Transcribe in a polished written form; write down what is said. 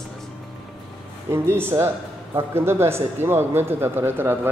İndi isə haqqında bəhs etdiyim Augmented Operator Advice.